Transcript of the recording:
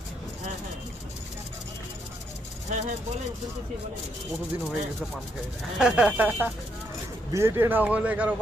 হ্যাঁ হ্যাঁ হ্যাঁ হ্যাঁ বলেন, শুনতেছি, বলেন। কতদিন হয়ে গেছে পান খাই না। বিয়ে টিয়ে না হলে কারো।